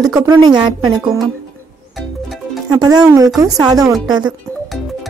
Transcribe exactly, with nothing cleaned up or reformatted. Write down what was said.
அதுக்கப்புறம் நீங்கள் ஆட் பண்ணிக்கோங்க. அப்போ தான் உங்களுக்கு சாதம் ஒட்டாது.